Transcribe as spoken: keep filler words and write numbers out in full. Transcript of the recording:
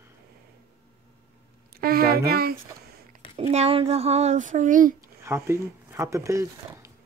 I have that one. That one's a holo for me. Hopping, Hoppip.